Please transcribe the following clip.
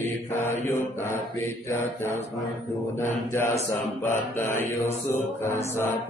dīghāyutā pi ca pasunañca sampādāyu sukhaṃ